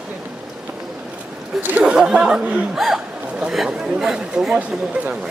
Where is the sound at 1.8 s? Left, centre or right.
Centre.